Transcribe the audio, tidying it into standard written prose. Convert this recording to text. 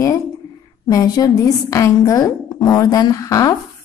Okay, measure this angle more than half.